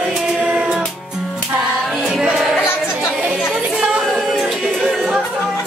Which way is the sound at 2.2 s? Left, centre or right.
Centre.